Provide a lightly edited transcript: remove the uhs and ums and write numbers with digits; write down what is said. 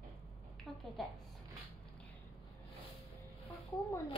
Oke guys, aku mau.